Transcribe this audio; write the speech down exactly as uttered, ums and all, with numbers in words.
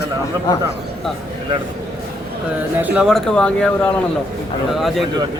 ആ നാഷണൽ അവാർഡൊക്കെ വാങ്ങിയ ഒരാളാണല്ലോ ആദ്യമായിട്ട്.